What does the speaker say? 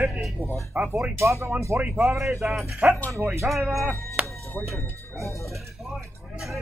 50, 45, got 145 it is, at 145.